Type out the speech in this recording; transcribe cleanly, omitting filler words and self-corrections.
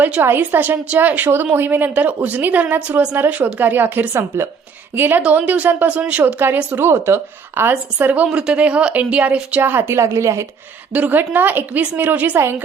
40 तासांच्या शोध मोहिमेनंतर उजनी धरणात सुरू असणारं शोधकार्य अखेर संपलं. गेल्या 2 दिवसांपासून शोधकार्य सुरू होतं. आज सर्व मृतदेह एनडीआरएफच्या हाती लागलेले आहेत. दुर्घटना 21 मे रोजी सायंकाळी.